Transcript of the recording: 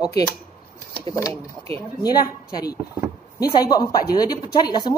Okey. Kita buat yang ni. Okey. Inilah cari. Ni saya buat empat je. Dia carilah semua.